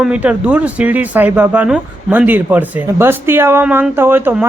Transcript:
Kilometre દૂર શિરડી સાંઈબાબાનું મંદિર પડશે. બસથી આવવા માંગતા હોય તો.